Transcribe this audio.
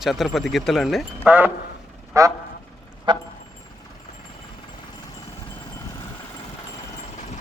Chhatrapati గిత్తలండి.